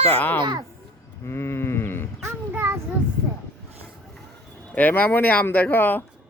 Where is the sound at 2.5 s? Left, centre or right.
Right.